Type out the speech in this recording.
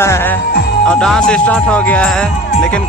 है और dance start हो गया है, लेकिन।